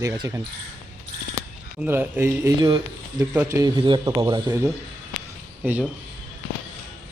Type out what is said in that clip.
গেছে এখানে। বন্ধুরা, এই যে দেখতে পাচ্ছ, এই ভিতরে একটা কবর আছে, এই যে।